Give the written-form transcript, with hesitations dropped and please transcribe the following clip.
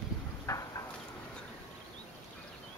(no speech)